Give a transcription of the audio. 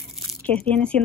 Que viene siendo